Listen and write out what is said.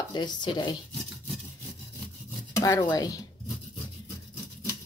This today, by the way.